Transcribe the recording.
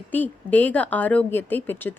தேக ஆரோக்கியத்தை பெற்று.